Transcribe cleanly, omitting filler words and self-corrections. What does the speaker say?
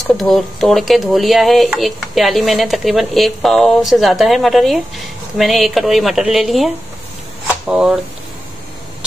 इसको तोड़ के धो लिया है। एक प्याली मैंने तकरीबन एक पाव से ज़्यादा है मटर ये, तो मैंने एक कटोरी मटर ले ली है। और।